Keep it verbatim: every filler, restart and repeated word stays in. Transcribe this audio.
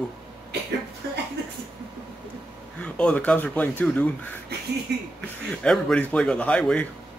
Oh, the cops are playing too, dude. Everybody's playing on the highway.